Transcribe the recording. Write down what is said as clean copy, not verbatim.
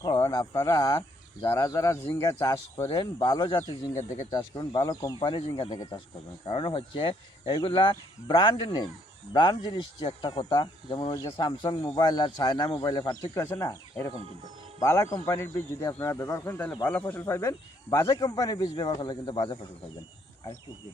এখন আপনারা যারা যারা ঝিঙ্গা চাষ করেন, ভালো জাতের ঝিঙ্গা দেখে চাষ করুন, ভালো কোম্পানির ঝিঙ্গা দেখে চাষ করবেন। কারণ হচ্ছে এগুলা brand name, brand জিনিস একটা কথা, যেমন ওই যে স্যামসাং মোবাইল আর চায়না মোবাইলের পার্থক্য আছে না, এরকম কিন্তু ভালো কোম্পানির বীজ যদি আপনারা ব্যবহার করেন তাহলে ভালো ফসল পাইবেন, বাজে কোম্পানির বীজ ব্যবহার করলে কিন্তু বাজে ফসল পাইবেন। আর একটু।